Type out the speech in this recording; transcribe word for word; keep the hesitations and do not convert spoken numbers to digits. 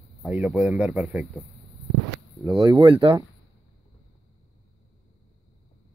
Ahí lo pueden ver perfecto. Lo doy vuelta.